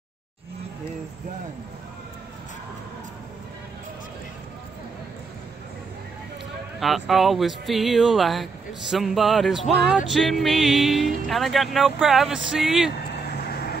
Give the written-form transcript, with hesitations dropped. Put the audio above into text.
She is done. I always feel like somebody's watching me, and I got no privacy.